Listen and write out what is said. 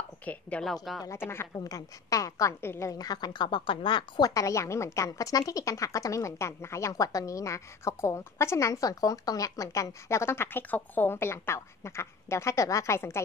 โอเค เดี๋ยวเราก็ เดี๋ยวเราจะมาหักมุมกัน แต่ก่อนอื่นเลยนะคะขวัญขอบอกก่อนว่าขวดแต่ละอย่างไม่เหมือนกัน เพราะฉะนั้นเทคนิคการถักก็จะไม่เหมือนกันนะคะ อย่างขวดตัวนี้นะเขาโค้ง เพราะฉะนั้นส่วนโค้งตรงเนี้ยเหมือนกัน เราก็ต้องถักให้เขาโค้งเป็นหลังเต่านะคะ เดี๋ยวถ้าเกิดว่าใครสนใจ